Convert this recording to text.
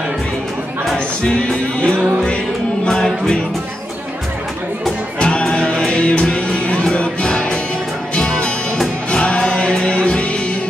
Irene, I see you in my dreams. Irene, good night. Irene.